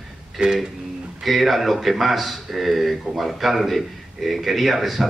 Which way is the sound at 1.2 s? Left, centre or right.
Centre.